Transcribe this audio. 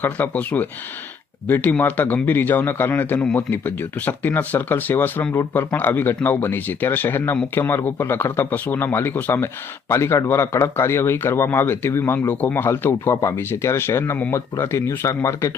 રખડતા પશુએ ભેટી મારતા ગંભીર ઇજાઓના કારણે તેનું મોત નીપજ્યું હતું. શક્તિનાથ સર્કલ, સેવાશ્રમ રોડ પર પણ આવી ઘટનાઓ બની છે. ત્યારે શહેરના મુખ્ય માર્ગો પર રખડતા પશુઓના માલિકો સામે પાલિકા દ્વારા કડક કાર્યવાહી કરવામાં આવે તેવી માંગ લોકોમાં હાલ તો ઉઠવા પામી છે. ત્યારે શહેરના મોહમ્મદપુરાથી ન્યૂ શાક માર્કેટ.